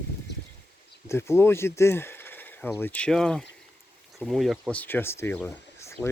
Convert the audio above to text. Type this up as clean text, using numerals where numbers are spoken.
Диплоїди, алича, кому як пощастило.